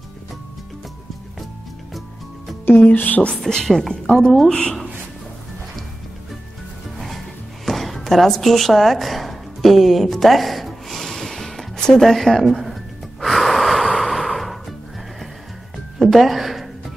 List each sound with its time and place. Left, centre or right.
2.7 s speech: left
3.3 s speech: centre
3.9 s a woman's voice: centre
7.6 s a sound: centre
13.2 s gasp: centre
13.9 s horse: centre
16.0 s music: centre